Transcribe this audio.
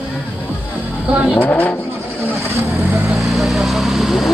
Koniec.